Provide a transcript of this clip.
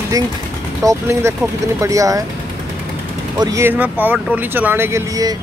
Link top link देखो कितनी बढ़िया है। और ये इसमें पावर ट्रॉली चलाने के लिए।